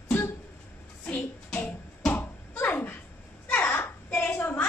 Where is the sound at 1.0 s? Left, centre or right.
Left.